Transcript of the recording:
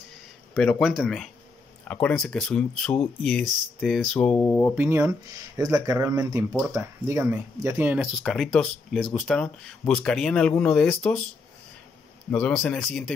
Pero cuéntenme. Acuérdense que su opinión es la que realmente importa. Díganme, ¿ya tienen estos carritos? ¿Les gustaron? ¿Buscarían alguno de estos? Nos vemos en el siguiente.